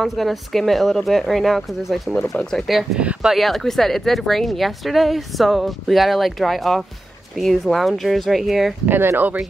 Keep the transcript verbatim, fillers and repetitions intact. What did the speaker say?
I'm gonna skim it a little bit right now because there's like some little bugs right there. But yeah, like we said, it did rain yesterday, so we gotta like dry off these loungers right here. And then over